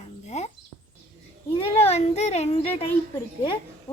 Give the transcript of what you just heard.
இதில் வந்து ரெண்டு டைப் இருக்குது.